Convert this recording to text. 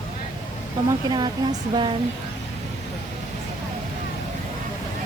Pamangkin ng aking husband.